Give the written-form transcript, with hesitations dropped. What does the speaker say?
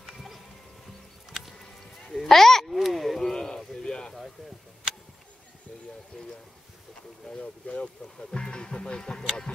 Allez. Oui, c'est bien. C'est bien, c'est bien. Galope, galope, comme ça, continue, faut pas être un peu rapide.